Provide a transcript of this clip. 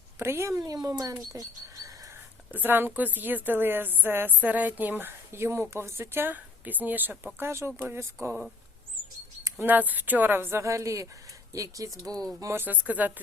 Приємні моменти. Зранку з'їздили з середнім йому по взуття, пізніше покажу обов'язково. У нас вчора взагалі якийсь був, можна сказати,